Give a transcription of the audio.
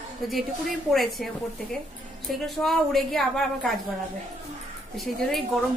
তো যেটুকুনি পড়েছে ওপর থেকে সেগুলো সব উড়ে গিয়ে আবার আবার গাছ বাড়াবে। তো সেই জন্যই গরম।